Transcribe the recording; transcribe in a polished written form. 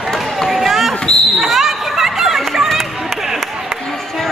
Here we go. Come on, keep on going, Shorty.